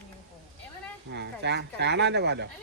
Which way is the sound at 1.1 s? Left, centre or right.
Right.